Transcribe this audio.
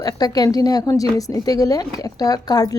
একটা ক্যান্টিনে এখন জিনিস নিতে গেলে একটা কার্ড।